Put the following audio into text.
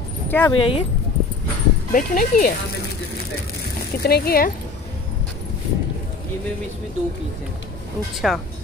क्या भैया ये बैठने की है? कितने की है? ये मैम इसमें 2 पीस है। अच्छा।